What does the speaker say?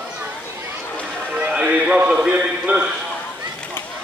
Eigen klasse 14 plus.